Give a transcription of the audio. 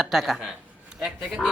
টাকা। হ্যাঁ, 1 থেকে।